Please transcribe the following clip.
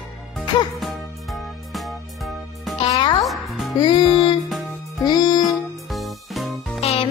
K. L, L, L, M.